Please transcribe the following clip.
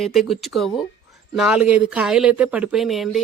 అయితే గుచ్చుకోవు. 4-5 కాయలు అయితే పడిపోయినాయండి.